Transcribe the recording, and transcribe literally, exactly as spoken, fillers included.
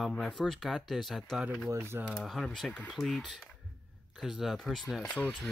Um, when I first got this, I thought it was uh, one hundred percent complete because the person that sold it to me